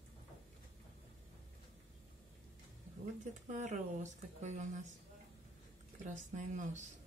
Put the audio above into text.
Вот Дед Мороз, какой у нас красный нос.